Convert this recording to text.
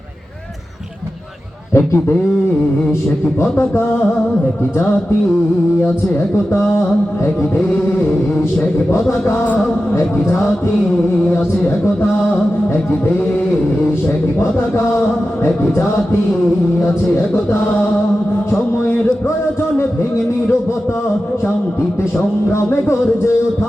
একই দেশ, একই পতাকা, একই জাতি, আছে একতা। একই দেশ, একই পতাকা, একই জাতি, আছে একতা। একই দেশ, একই পতাকা, একই জাতি, আছে একতা। সময়ের প্রয়োজনে ভেঙে নীরবতা, শান্তিতে সংগ্রামে গর্জে ওঠা।